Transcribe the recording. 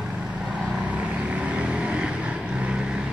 (no speech)